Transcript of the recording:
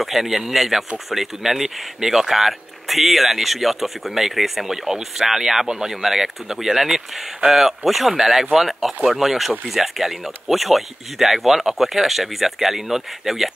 Helyen ugye 40 fok fölé tud menni, még akár télen is, ugye attól függ, hogy melyik részen vagy Ausztráliában, nagyon melegek tudnak ugye lenni. Hogyha meleg van, akkor nagyon sok vizet kell innod. Hogyha hideg van, akkor kevesebb vizet kell innod, de ugye